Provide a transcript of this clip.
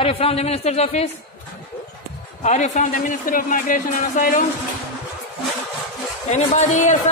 Are you from the minister's office? Are you from the Ministry of Migration and Asylum? Anybody here from